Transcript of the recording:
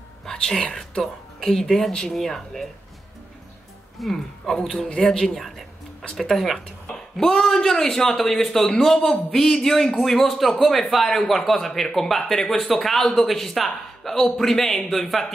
Ma certo, che idea geniale. Ho avuto un'idea geniale. Aspettate un attimo. Buongiorno, siamo di questo nuovo video in cui mostro come fare un qualcosa per combattere questo caldo che ci sta opprimendo. Infatti.